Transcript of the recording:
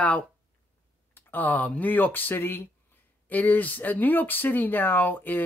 New York City. It is New York City now.